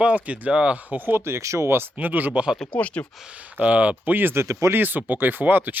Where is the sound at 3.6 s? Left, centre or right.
Centre.